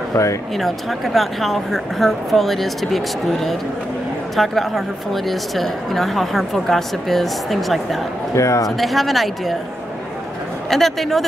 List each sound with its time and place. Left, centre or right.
0.6 s a woman's voice: centre
8.4 s speech: left
8.6 s a woman's voice: centre
10.7 s a woman's voice: centre